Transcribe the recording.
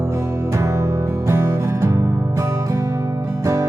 (no speech)